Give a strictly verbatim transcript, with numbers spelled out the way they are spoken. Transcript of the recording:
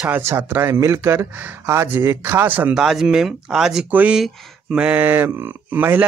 छात्र छात्राएं मिलकर आज एक खास अंदाज में आज कोई मैं महिला।